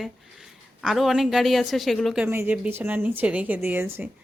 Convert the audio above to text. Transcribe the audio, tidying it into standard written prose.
আরও অনেক গাড়ি আছে, সেগুলোকে আমি এই যে বিছানার নিচে রেখে দিয়েছি।